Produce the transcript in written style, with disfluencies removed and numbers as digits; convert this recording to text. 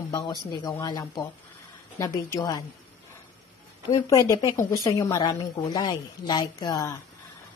Bangos, hindi ko nga lang po na videohan. Pwede pa kung gusto nyo maraming gulay. Like,